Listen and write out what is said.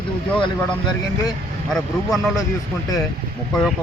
ఉద్యోగాలు ఇవ్వడం జరిగింది. మరి గ్రూప్ 1లో తీసుకుంటే 31.